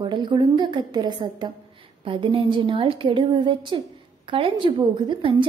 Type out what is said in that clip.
குடல் குலுங்க கத்துற சத்தம். 15 நாள் கெடுவு வச்சு களைஞ்சு போகுது.